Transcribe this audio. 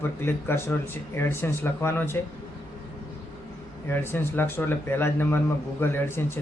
પર ક્લિક કરશો એટલે એડસેન્સ લખવાનો છે. એડસેન્સ લખશો એટલે પહેલાં જ નંબરમાં ગૂગલ એડસેન્સ છે.